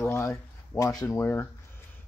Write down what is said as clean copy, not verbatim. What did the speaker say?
Dry, wash and wear.